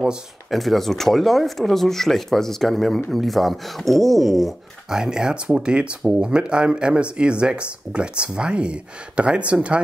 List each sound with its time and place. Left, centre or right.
0.5 s speech: centre; by 9.8 s right